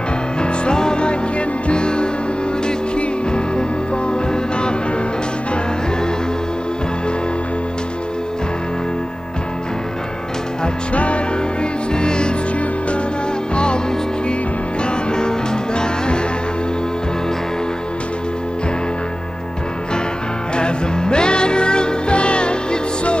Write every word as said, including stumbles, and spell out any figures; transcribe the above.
It's all I can do to keep from falling off the track. I try to resist you, but I always keep coming back. As a matter of fact, it's so